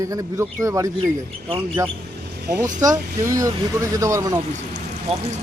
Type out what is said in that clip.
এখানে বিরক্ত হয়ে বাড়ি ফিরে যায়, কারণ যা অবস্থা, কেউই ওর ভেতরে যেতে পারবে না অফিসে। অফিস।